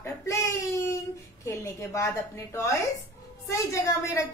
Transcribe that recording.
Playing, खेलने के बाद अपने टॉयज सही जगह में रखें।